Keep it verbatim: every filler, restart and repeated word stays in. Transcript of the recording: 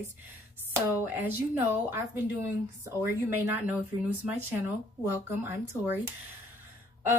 So as you know, I've been doing, or you may not know if you're new to my channel, welcome, I'm Tori.